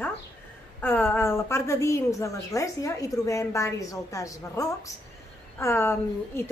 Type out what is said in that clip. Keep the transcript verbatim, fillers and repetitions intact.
A la part de dins de l'església hi trobem varis altars barrocs, eh, hi.